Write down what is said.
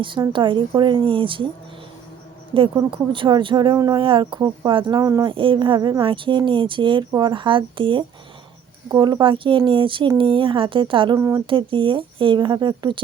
মিশ্রণ তৈরি করে নিয়েছি। দেখুন, খুব ঝরঝরেও নয় আর খুব পাতলাও নয়, এইভাবে মাখিয়ে নিয়েছি। এরপর হাত দিয়ে গোল পাকিয়ে নিয়েছি, নিয়ে হাতে তালুর মধ্যে দিয়ে এইভাবে একটু।